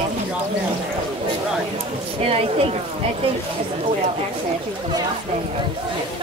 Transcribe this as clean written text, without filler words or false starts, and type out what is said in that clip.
And I think, well, actually, I think the last day I was.